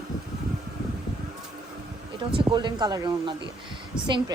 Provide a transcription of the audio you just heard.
এটা হচ্ছে গোল্ডেন কালারের ওড়না দিয়ে, সেম।